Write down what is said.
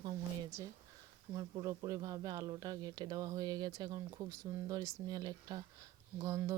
হয়েছে। আমার পুরোপুরিভাবে আলুটা ঘেটে দেওয়া হয়ে গেছে। এখন খুব সুন্দর স্মেল, একটা গন্ধ।